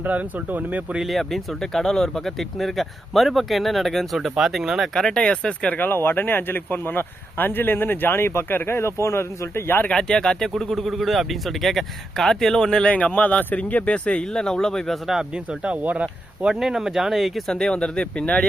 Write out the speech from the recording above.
பண்றாருன்னு சொல்லிட்டு ஒண்ணுமே புரியலையே அப்படின்னு சொல்லிட்டு கடவுள் ஒரு பக்கம் திட்டுன்னு இருக்க, மறுபக்கம் என்ன நடக்குதுன்னு சொல்லிட்டு பாத்தீங்கன்னா கரெக்டாக எஸ்எஸ்கே இருக்கால உடனே அஞ்சலிக்கு ஃபோன் பண்ணோம். அஞ்சலி இருந்து ஜானகி பக்கம் இருக்கா, ஏதோ ஃபோன் வருதுன்னு சொல்லிட்டு யார் கார்த்தியா கார்த்தியா குடு குடு குடு குடு அப்படின்னு சொல்லிட்டு கேட்க, கார்த்தியெல்லாம் ஒன்றும் இல்லை, எங்கள் அம்மா தான், சரி இங்கே பேசு, இல்லை நான் உள்ளே போய் பேசுகிறேன் அப்படின்னு சொல்லிட்டு ஓடுறேன். உடனே நம்ம ஜானகிக்கு சந்தேகம் வந்துடுது, பின்னாடியே.